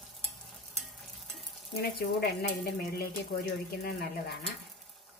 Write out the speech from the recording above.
ഇങ്ങനെ ചൂടെണ്ണ ഇതിന്റെ മുകളിലേക്ക് കോരി ഒഴിക്കുന്നത് നല്ലതാണ്.